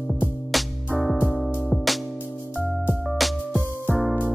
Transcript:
(no speech)